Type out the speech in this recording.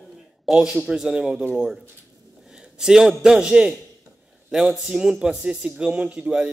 All should praise the name of the Lord. Se yon danje lè yon timoun panse se granmoun ki dwe ale.